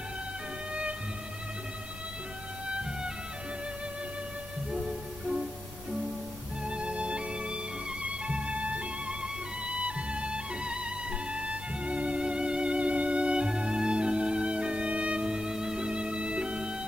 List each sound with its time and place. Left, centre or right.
2.7 s music: right
4.7 s music: centre
6.6 s music: right